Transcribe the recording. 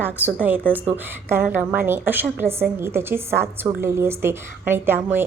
रागसुद्धा येत असतो, कारण रमाने अशा प्रसंगी त्याची साथ सोडलेली असते आणि त्यामुळे.